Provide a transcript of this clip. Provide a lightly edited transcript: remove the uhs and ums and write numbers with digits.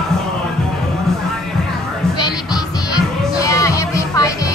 Very busy. Yeah, every Friday.